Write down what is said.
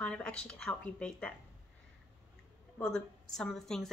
Kind of actually can help you beat that. Well, some of the things.